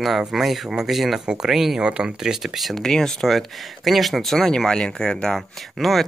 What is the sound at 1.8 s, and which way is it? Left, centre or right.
Speech, centre.